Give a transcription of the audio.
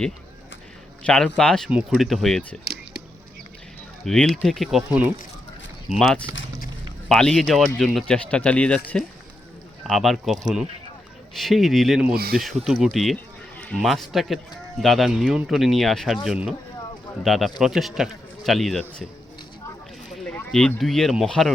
চারপাশ মুখরিত হয়েছে। রিল থেকে কখনো মাছ পালিয়ে যাওয়ার জন্য চেষ্টা চালিয়ে যাচ্ছে, আবার কখনো সেই রিলের মধ্যে সুতো গুটিয়ে মাছটাকে দাদার নিয়ন্ত্রণে নিয়ে আসার জন্য দাদা প্রচেষ্টা চালিয়ে যাচ্ছে। এই দুইয়ের মহারণ।